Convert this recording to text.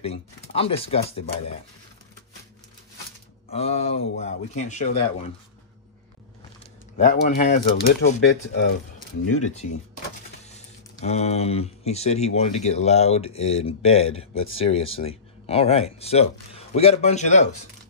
I'm disgusted by that. Oh, wow. We can't show that one. That one has a little bit of nudity. He said he wanted to get loud in bed, but seriously. All right, so we got a bunch of those.